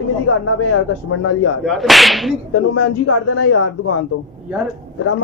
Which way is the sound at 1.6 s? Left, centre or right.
Centre.